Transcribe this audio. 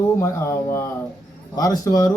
Forest వారు.